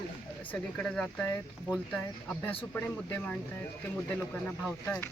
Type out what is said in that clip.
सगळीकडे जात आहेत, बोलतायत, अभ्यासूपणे मुद्दे मांडतायत, ते मुद्दे लोकांना भावतायत.